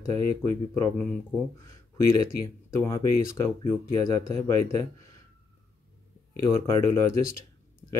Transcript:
है या कोई भी प्रॉब्लम उनको हुई रहती है, तो वहाँ पे इसका उपयोग किया जाता है by the your cardiologist.